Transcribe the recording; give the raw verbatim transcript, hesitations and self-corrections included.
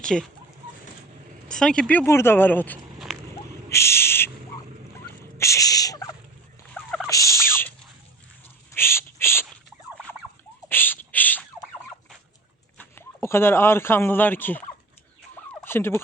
Ki. Sanki bir burada var ot. Şşş. Şşş. Şşş. Şşş. Şşş. Şşş. Şşş. O kadar ağır kanlılar ki. Şimdi bu